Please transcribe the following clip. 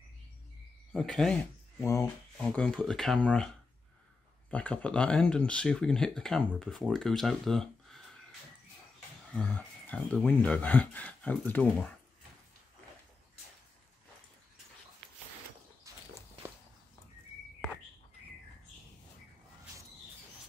Okay, well, I'll go and put the camera back up at that end and see if we can hit the camera before it goes out the window, out the door.